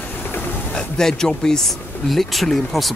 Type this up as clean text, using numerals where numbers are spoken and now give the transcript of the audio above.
Their job is literally impossible.